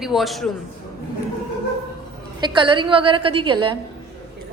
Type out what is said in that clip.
Washroom. हे colouring वगैरे कधी केलंय?